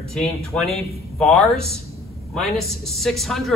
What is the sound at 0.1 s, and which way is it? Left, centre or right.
Speech, centre.